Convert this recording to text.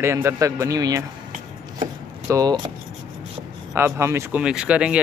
अंदर तक बनी हुई हैं। तो अब हम इसको मिक्स करेंगे।